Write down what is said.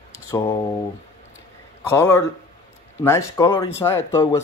So color, nice color inside. I thought it was